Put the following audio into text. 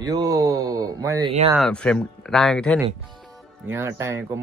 यो मैले यहाँ फ्रेम टाँगेको थिएँ नि, यहाँ टाँगेको।